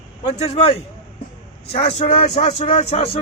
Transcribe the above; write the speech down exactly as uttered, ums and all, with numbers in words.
পঞ্চাশ ভাই, সাতশো টাকা, সাতশো টাকা, সাতশো।